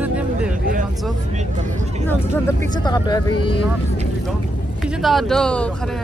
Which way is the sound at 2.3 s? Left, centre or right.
Centre.